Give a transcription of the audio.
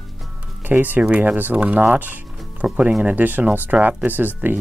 Case here we have this little notch for putting an additional strap. This is the